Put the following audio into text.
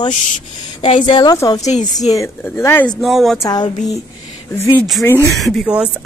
There is a lot of things here. That is not what I'll be videoing because.